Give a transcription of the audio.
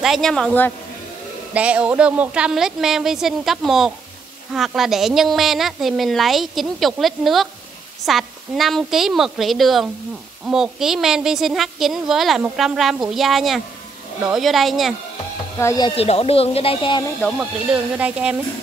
Đây nha mọi người. Để ủ được 100 lít men vi sinh cấp 1 hoặc là để nhân men á, thì mình lấy 90 lít nước sạch, 5 kg mực rỉ đường, 1 kg men vi sinh H9 với lại 100 gram phụ gia nha. Đổ vô đây nha. Rồi giờ chị đổ đường vô đây cho em ấy, đổ mực rỉ đường vô đây cho em ấy.